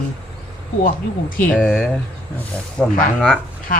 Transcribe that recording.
ผู้ออกอยู่กรุงเทพ เออเอาก็ความหวังเนาะ ค่ะ